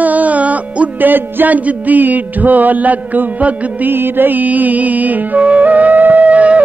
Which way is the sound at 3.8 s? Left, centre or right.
Right.